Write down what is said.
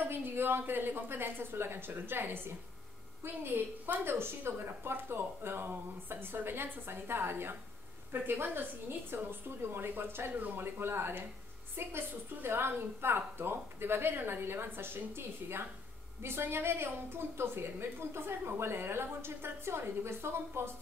Quindi io ho anche delle competenze sulla cancerogenesi. Quindi quando è uscito quel rapporto di sorveglianza sanitaria, perché quando si inizia uno studio cellulo-molecolare, se questo studio ha un impatto, deve avere una rilevanza scientifica, bisogna avere un punto fermo. Il punto fermo qual era? La concentrazione di questo composto.